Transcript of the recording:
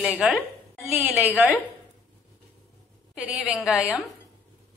இலைகள், மல்லி இலைகள், பெரிய வெங்காயம்.